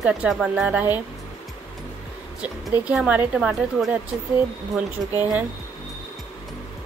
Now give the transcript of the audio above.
कच्चापन ना रहे। देखिए हमारे टमाटर थोड़े अच्छे से भुन चुके हैं।